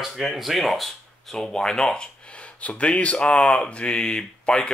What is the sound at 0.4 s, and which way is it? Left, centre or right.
Speech, centre.